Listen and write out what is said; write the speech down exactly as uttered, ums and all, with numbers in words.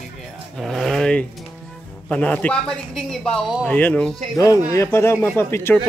Ay, panatik. Papaligding iba, oh. Ayan oh. Dong, ayan pa daw, mapapicture pa.